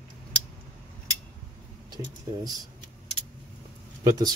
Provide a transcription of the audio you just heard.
Take this. But the